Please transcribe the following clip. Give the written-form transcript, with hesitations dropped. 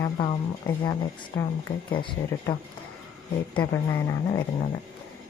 ഹിജാബ് extra നമുക്ക് cash വരും കേട്ടോ. 899 ആണ് വരുന്നത്.